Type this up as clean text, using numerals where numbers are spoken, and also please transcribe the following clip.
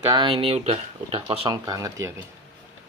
Ini udah kosong banget ya guys.